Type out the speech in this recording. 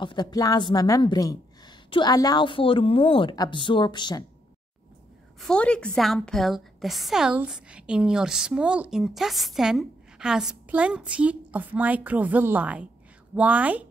of the plasma membrane to allow for more absorption. For example, the cells in your small intestine has plenty of microvilli. Why?